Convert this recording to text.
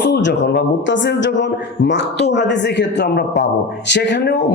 যখন বা মুত্তাসিল যখন মাকতু হাদিসের ক্ষেত্রে আমরা পাবো, সেখানেও।